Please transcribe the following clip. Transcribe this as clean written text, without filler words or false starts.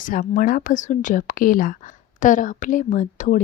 मनापासून जप केला तर आपले मन थोडे.